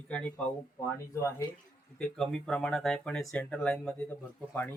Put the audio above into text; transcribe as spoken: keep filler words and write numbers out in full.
ठिकाणी पाहू, पाणी जो आहे तिथे कमी प्रमाणात आहे, पण हे सेंटर लाईन मध्ये तर भरपूर पाणी.